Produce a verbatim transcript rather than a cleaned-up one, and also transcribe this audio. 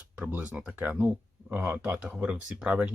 Приблизно таке. Ну, та, ти говорив всі правильні.